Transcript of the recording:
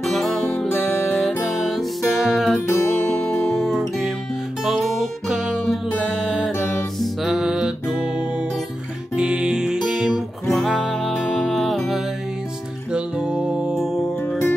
Come, let us adore Him. Oh, come, let us adore Him, Christ the Lord.